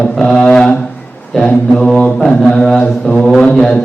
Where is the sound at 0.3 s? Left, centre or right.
Centre.